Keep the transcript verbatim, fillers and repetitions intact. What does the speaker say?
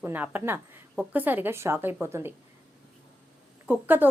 ఉన్న అపర్ణ ఒక్కసారిగా షాక్ అయిపోతుంది. కుక్కతో.